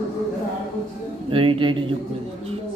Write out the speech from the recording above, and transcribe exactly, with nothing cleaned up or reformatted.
এবার এইটা এইটা যোগ করে দিচ্ছি।